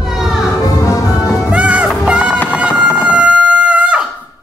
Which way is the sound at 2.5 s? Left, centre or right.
Centre.